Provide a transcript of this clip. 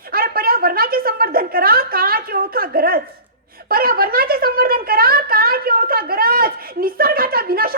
अरे, पर्यावरणाचे संवर्धन करा, काळाची ओळखा गरज. पर्यावरणाचे संवर्धन करा, काळाची ओळखा गरज. निसर्गाच्या विनाशा.